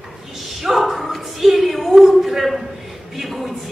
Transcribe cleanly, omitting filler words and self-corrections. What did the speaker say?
Еще крутили утром бигуди.